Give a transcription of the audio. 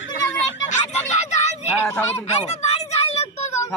হ্যাঁ, থামো, তুমি থামো।